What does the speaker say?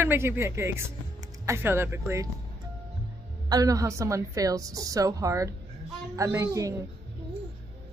Making pancakes. I failed epically. I don't know how someone fails so hard at making.